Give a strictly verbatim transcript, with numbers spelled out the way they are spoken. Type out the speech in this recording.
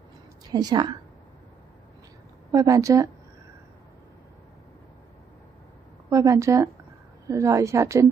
看一下外半针，外半针绕一下针。